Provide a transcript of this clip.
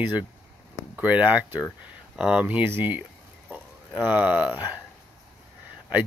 He's a great actor. He's the I